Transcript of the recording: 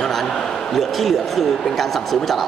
เท่านั้น เหลือที่เหลือคือเป็นการสั่งซื้อมาจาก